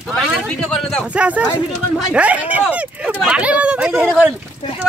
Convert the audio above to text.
Video করবে দাও। আছে আছে। ভাই।